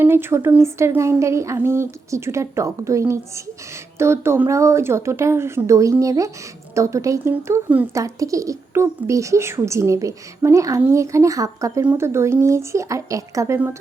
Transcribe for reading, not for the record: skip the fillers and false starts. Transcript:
ছোটো মিক্সার গ্রাইন্ডারে আমি কিছুটা টক দই নিচ্ছি। তো তোমরাও যতটা দই নেবে ততটাই কিন্তু তার থেকে একটু বেশি সুজি নেবে। মানে আমি এখানে হাফ কাপের মতো দই নিয়েছি আর 1 কাপের মতো।